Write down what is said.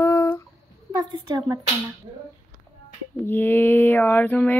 बस डिस्टर्ब मत करना। ये और तुम्हें।